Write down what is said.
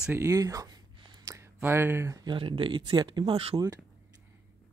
Weil, ja, denn der ICE hat immer Schuld.